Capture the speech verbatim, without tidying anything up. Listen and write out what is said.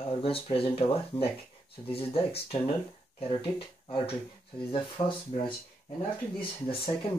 Organs present our neck. So this is the external carotid artery. So this is the first branch, and after this the second.